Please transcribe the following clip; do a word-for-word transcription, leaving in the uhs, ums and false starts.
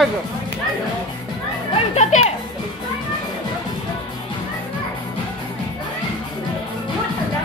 はい、歌って。